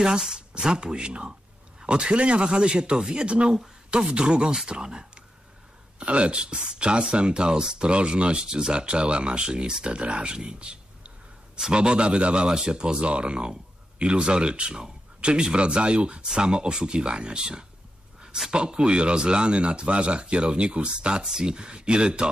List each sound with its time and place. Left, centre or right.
0.0 s speech: centre